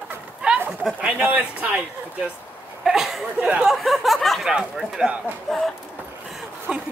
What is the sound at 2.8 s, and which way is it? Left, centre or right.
Chuckle, centre.